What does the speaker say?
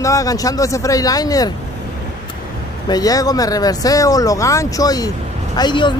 Andaba ganchando ese Freightliner. Me llego, me reverseo, lo gancho y... ¡Ay, Dios